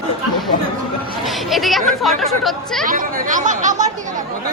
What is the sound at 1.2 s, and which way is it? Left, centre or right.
Speech, centre.